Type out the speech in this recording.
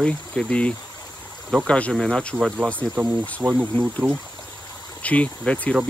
Kedy dokážeme načúvať vlastne tomu svojmu vnútru, či veci robíme.